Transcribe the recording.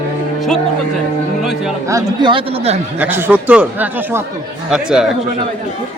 70 বলছে মনে হয়েছে। হ্যাঁ, যদি হয় তাহলে দেন। 170? 170। আচ্ছা, 170।